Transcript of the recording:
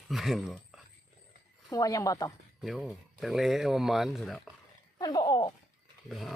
แม่นบ่ หัวยังบ่ต้อง โยจักเละว่ามันซะแล้ว มันบ่ออก ไปหา